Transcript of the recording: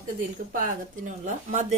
ഇതിലേക്ക് പാകത്തിനുള്ള മധുരം.